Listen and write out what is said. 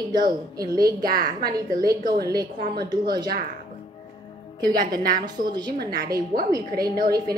Go and let God. Somebody need to let go and let karma do her job. Okay, we got the Nine of Swords of Gemini. They worried because they know they finna.